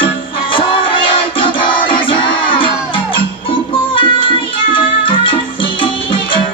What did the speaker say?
それよいところさ。ここはやし。